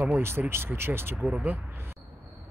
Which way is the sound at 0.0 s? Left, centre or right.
Right.